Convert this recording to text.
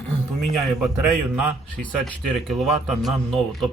Поміняю батарею на 64 кВт на нову. Тобто